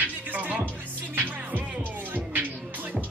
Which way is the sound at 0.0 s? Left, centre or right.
Right.